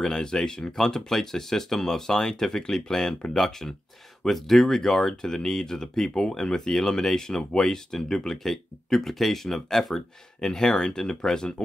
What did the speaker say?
Organization contemplates a system of scientifically planned production with due regard to the needs of the people and with the elimination of waste and duplication of effort inherent in the present.